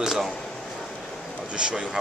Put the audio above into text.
I'll just show you how.